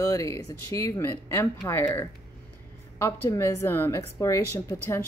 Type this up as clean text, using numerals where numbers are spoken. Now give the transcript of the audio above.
Achievement, empire, optimism, exploration, potential.